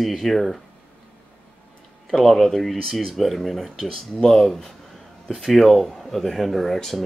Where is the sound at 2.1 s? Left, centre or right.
Centre.